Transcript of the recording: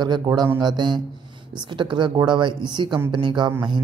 का घोड़ा मंगाते हैं। इसकी टक्कर का घोड़ा भाई इसी कंपनी का।